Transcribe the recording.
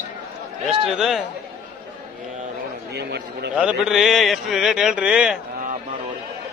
ಎಷ್ಟು ಇದು? ಯಾವ್ದು ಬಿಡ್ರಿ, ಎಷ್ಟು ರೇಟ್ ಹೇಳ್ರಿ?